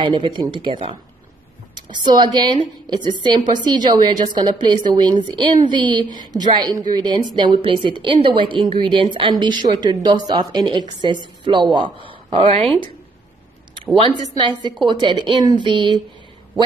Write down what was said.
Everything together. So again, it's the same procedure. We're just going to place the wings in the dry ingredients, then we place it in the wet ingredients, and be sure to dust off any excess flour. All right, once it's nicely coated in the wet